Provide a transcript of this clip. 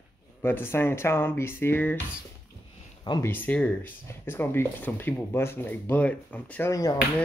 But at the same time, be serious. I'm be serious. It's gonna be some people busting their butt. I'm telling y'all, man.